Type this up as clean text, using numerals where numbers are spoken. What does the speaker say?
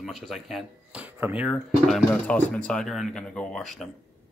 Much as I can. From here, I'm going to toss them inside here and I'm going to go wash them.